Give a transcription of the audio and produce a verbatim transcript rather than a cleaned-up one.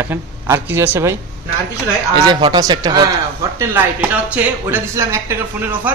দেখেন আর কি আছে ভাই? না, আর কিছু নাই। এই যে হট আছে একটা hot. Hot ten light, এটা হচ্ছে ওটা দিছিলাম এক টাকার ফোনের অফার।